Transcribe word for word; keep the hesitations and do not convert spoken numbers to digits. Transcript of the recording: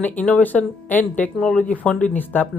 અને innovation and technology ફંડની સ્થાપના.